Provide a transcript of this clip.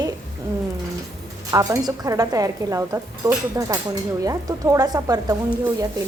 आपण जो खरडा तयार केला होता तो सुद्धा टाकून घेऊया. तो थोडासा परतवून घेऊया तेल.